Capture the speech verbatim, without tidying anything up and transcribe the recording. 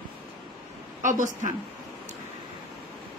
অবস্থান।